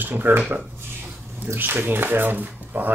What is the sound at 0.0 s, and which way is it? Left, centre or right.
Speech, right.